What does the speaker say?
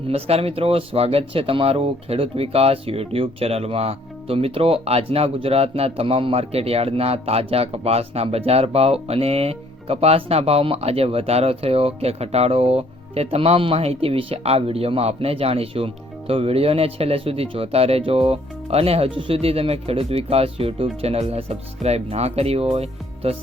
નમસ્કાર મિત્રો, સ્વાગત છે તમારું ખેડૂત વિકાસ યુટ્યુબ ચેનલમાં. તો મિત્રો, આજના ગુજરાતના તમામ માર્કેટ યાર્ડના તાજા કપાસના બજાર ભાવ અને કપાસના ભાવમાં આજે વધારો થયો કે ઘટાડો, તે તમામ માહિતી વિશે આ વિડીયોમાં આપણે જાણીશું. તો વિડીયોને છેલ્લે સુધી જોતા રહેજો અને હજુ સુધી તમે ખેડૂત વિકાસ યુટ્યુબ ચેનલને સબસ્ક્રાઈબ ના કરી હોય તો